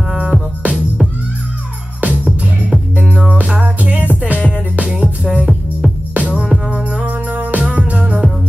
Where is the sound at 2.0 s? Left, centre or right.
Right.